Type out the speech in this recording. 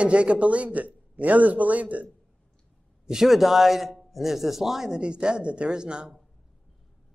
And Jacob believed it. The others believed it. Yeshua died, and there's this lie that he's dead, that there is no.